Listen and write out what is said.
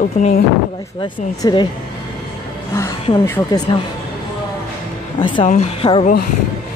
Opening life lesson today. Let me focus now. I sound horrible.